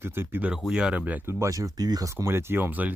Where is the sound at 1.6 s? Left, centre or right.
Right.